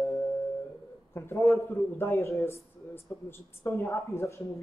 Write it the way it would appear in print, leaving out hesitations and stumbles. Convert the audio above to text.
Kontroler, który udaje, że jest, znaczy spełnia API i zawsze mówi,